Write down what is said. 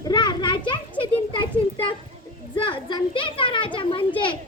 रा राजांचे दिनता चिंतक, ज जनतेचा राजा म्हणजे.